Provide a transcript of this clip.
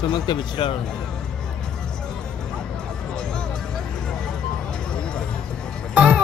조명 때문에 지랄하는데.